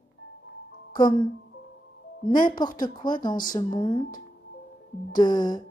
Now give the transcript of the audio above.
Comme n'importe quoi dans ce monde de